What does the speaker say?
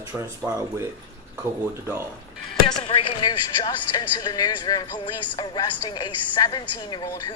Transpired with Coco the doll. We have some breaking news just into the newsroom. Police arresting a 17-year-old who